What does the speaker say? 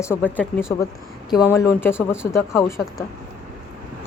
सोबत, चटणीसोबत किंवा मग लोणच्यासोबतसुद्धा खाऊ शकता.